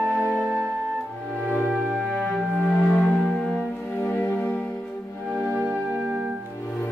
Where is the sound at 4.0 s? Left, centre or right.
Left.